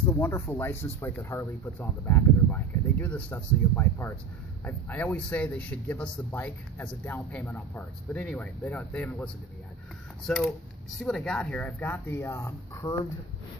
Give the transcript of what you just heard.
The wonderful license plate that Harley puts on the back of their bike. They do this stuff so you'll buy parts. I always say they should give us the bike as a down payment on parts. But anyway, they haven't listened to me yet. So see what I got here. I've got the curved